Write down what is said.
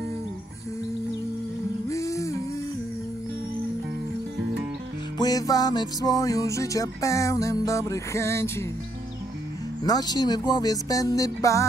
Pływamy w słoju życia pełnym dobrych chęci. Nosimy w głowie zbędny